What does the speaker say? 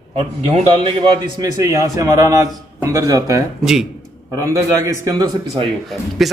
और गेहूं डालने के बाद इसमें से यहाँ से हमारा अनाज अंदर जाता है जी, और अंदर जाके इसके अंदर से पिसाई होता है।